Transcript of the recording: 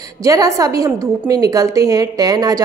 जरा सा भी हम धूप में निकलते हैं, टैन आ जाता।